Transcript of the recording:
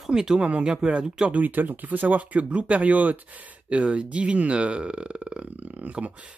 Premier tome, un manga un peu à la Docteur Dolittle. Donc il faut savoir que Blue Period, Divine, comment?